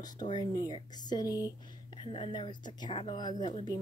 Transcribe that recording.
Store in New York City, and then there was the catalog that would be